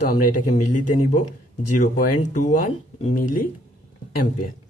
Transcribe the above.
তো আমরা এটাকে মিলিতে নিব, 0.21 milli ampere.